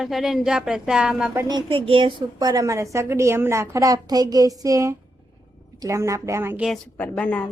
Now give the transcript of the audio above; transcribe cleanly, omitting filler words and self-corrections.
ચડીને જો આપણે ચામાં બને છે ગેસ ઉપર. અમારે સગડી હમણાં ખરાબ થઈ ગઈ છે, એટલે હમણાં આપણે આમાં ગેસ ઉપર બનાવી.